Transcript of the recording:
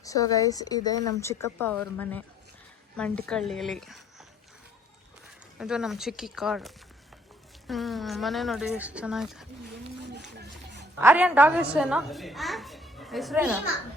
So guys, ಇದೇ ನಮ್ಮ ಚಿಕ್ಕಪ್ಪ ಅವ್ರ ಮನೆ ಮಂಡಿಕಳ್ಳಿಯಲ್ಲಿ. ಇದು ನಮ್ಮ ಚಿಕ್ಕಿ ಕಾರ್. ಮನೆ ನೋಡಿ ಎಷ್ಟು ಚೆನ್ನಾಗಿದೆ. ಆರ್ಯನ್, ಡಾಗ್ ಹೆಸರೇನು? ಹೆಸರೇನು?